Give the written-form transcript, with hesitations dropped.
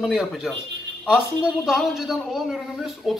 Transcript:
Yapacağız. Aslında bu daha önceden olan ürünümüz.